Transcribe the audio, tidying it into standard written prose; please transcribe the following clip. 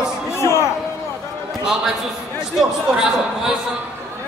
Балл бойцу Стоп, стоп, красному поясу.